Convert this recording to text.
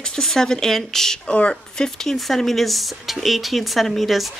6 to 7 inch or 15 centimeters to 18 centimeters.